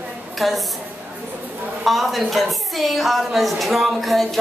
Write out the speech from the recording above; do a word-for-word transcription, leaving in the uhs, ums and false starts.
Because all of them can sing, all of them is drama.